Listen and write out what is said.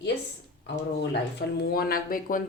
S, ಅವರು ಲೈಫಲ್ಲಿ move on ಆಗಬೇಕು.